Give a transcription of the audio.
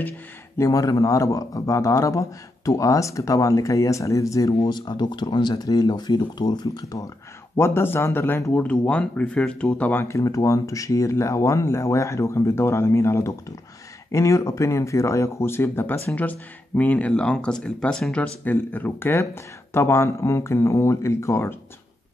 ليه مر من عربة بعد عربة؟ To ask، طبعا لكي يسأل، if there was a doctor on the train، لو في دكتور في القطار. What does the underlined word one refer to؟ طبعا كلمة one تشير لقى one، لقى واحد، وكان بيدور على مين؟ على دكتور. In your opinion، في رأيك، who saved the passengers؟ مين اللي أنقذ ال passengers، الركاب؟ طبعا ممكن نقول ال guard.